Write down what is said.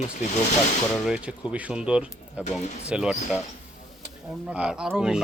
স্লিভেও কাজ করা রয়েছে, খুবই সুন্দর। এবং সেলোয়ারটা আর আরো।